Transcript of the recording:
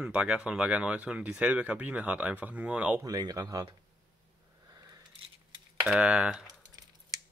Bagger von Wacker Neuson dieselbe Kabine hat, einfach nur und auch ein Lenkrad hat.